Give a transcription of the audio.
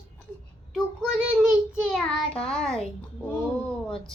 টুকুরে নিচে হাত। তাই? ও আচ্ছা।